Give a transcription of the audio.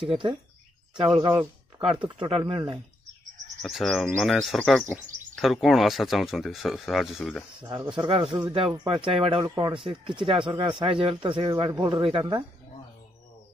କେତେ ଚାଉଳ କାର୍ଡ଼ ତ ଟୋଟାଲ ମିଳୁନାହିଁ। ଆଚ୍ଛା, ମାନେ ସରକାର ଠାରୁ କ'ଣ ଆଶା ଚାହୁଁଛନ୍ତି, ସାହାଯ୍ୟ ସୁବିଧା? ସରକାର ସୁବିଧା ଚାହିଁବାଟା ବୋଲେ କ'ଣ, ସେ କିଛିଟା ସରକାର ସାହାଯ୍ୟ ହେଲେ ତ ସେ ଭଲରେ ରହିଥାନ୍ତା।